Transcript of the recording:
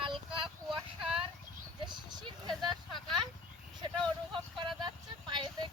হালকা কুয়াশার যে শিশির ভেজা সকাল, সেটা অনুভব করা যাচ্ছে। পায়েতে।